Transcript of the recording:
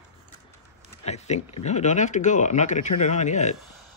I think, no, don't have to go. I'm not going to turn it on yet.